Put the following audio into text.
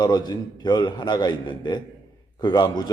떨어진 별 하나가 있는데 그가